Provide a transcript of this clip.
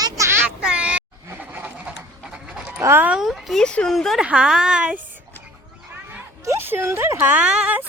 আও কি সুন্দর হাঁস, কি সুন্দর হাঁস।